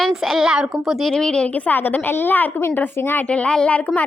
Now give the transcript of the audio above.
Friends, എല്ലാവർക്കും പുതിയൊരു വീഡിയോയിലേക്ക് സ്വാഗതം. എല്ലാവർക്കും ഇൻട്രസ്റ്റിംഗ് ആയിട്ടുള്ള, എല്ലാവർക്കും.